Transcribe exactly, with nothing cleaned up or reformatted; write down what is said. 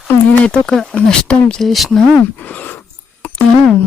నేనైతే ఒక నష్టం చేసిన అని.